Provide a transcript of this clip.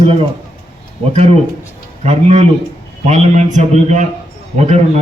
ఒకరు కర్నూలు పార్లమెంట్ సభ్యులుగా, ఒకరు.